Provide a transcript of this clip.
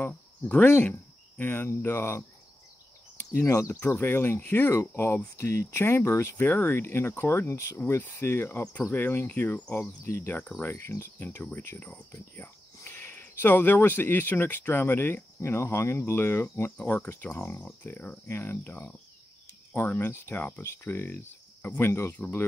green. And, you know, the prevailing hue of the chambers varied in accordance with the prevailing hue of the decorations into which it opened, yeah. So there was the eastern extremity, you know, hung in blue, orchestra hung out there, and ornaments, tapestries, windows were blue.